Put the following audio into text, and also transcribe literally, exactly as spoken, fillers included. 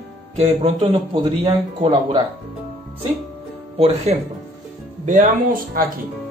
Que de pronto nos podrían colaborar, ¿sí? Por ejemplo, veamos aquí.